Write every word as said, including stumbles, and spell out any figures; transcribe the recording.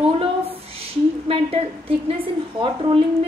Role of sheet metal thickness in hot rolling में।